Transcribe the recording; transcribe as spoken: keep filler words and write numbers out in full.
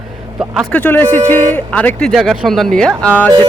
তো আজকে চলে এসেছি আরেকটি জায়গার সন্ধান নিয়ে, আহ, যেটা।